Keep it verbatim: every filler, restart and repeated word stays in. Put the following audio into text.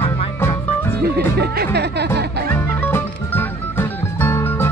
Not my preference.